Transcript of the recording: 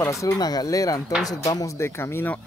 Para hacer una galera, entonces vamos de camino.